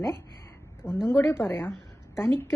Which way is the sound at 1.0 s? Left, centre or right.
Left.